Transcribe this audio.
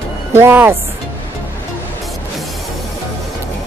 Yes.